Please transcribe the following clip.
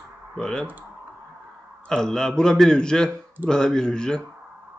Böyle. Allah. Bura bir hücre. Burada bir hücre.